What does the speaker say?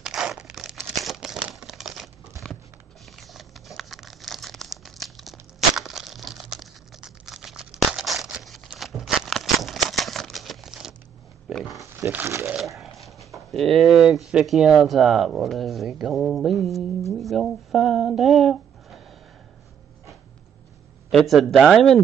Big thicky there. Big thicky on top. What is it gonna be? We gonna find out. It's a diamond.